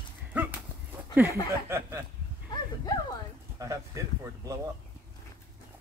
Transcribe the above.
That was a good one. I have to hit it for it to blow up.